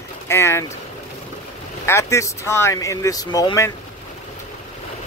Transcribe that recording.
And at this time, in this moment,